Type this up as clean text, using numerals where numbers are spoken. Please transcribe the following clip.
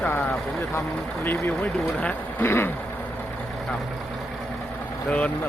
ผมจะทำรีวิวให้ดูนะฮะ ครับ เดิน